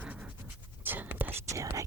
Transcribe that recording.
자, 다시 재열할게요.